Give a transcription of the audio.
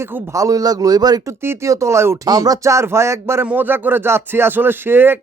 খুব ভালোই লাগলো। এবার একটু তৃতীয় তলায় উঠি। আমরা চার ভাই একবারে মজা করে যাচ্ছি। আসলে সে।